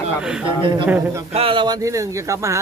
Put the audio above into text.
ถ้ารางวัลที่หนึ่งจะกลับมาหา